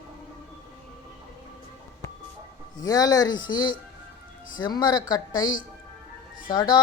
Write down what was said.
ஏலரிசி, செம்மரக்கட்டை, சடா.